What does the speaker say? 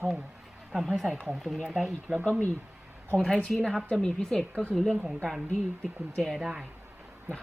ช่องทำให้ใส่ของตรงนี้ได้อีก แล้วก็มีของไทชินะครับ จะมีพิเศษก็คือเรื่องของการที่ติดกุญแจได้